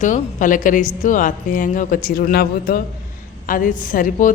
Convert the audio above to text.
పలకరిస్తూ ఆత్మీయంగా ఒక చిరునవ్వుతో అది.